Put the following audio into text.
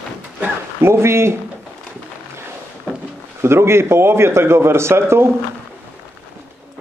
Mówi w drugiej połowie tego wersetu.